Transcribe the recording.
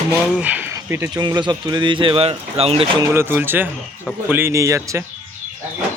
মাল পেটের চোঙগুলো সব তুলে দিয়েছে, এবার রাউন্ডের চোঙগুলো তুলছে, সব খুলেই নিয়ে যাচ্ছে।